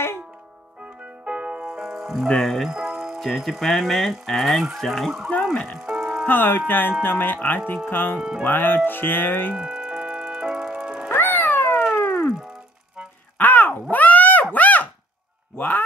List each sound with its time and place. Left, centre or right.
1.2 s music: right
1.7 s music: centre
2.3 s speech: centre
2.7 s music: centre
3.2 s speech: centre
5.9 s music: right
6.2 s speech: left
8.2 s speech: centre
8.5 s speech: left
9.5 s music: right
11.1 s cat: left
12.0 s music: left
13.4 s a sound: left